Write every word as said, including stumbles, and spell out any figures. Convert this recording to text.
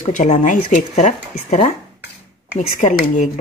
इसको चलाना है, इसको एक तरफ इस तरह मिक्स कर लेंगे एक।